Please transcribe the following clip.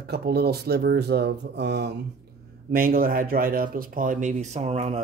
A couple little slivers of mango that had dried up. It was probably maybe somewhere around